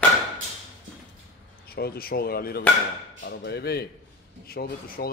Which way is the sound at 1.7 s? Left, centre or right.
Left.